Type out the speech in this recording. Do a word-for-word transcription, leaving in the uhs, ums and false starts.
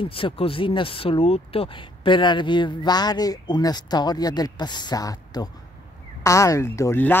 Così in assoluto per arrivare una storia del passato. Aldo, la.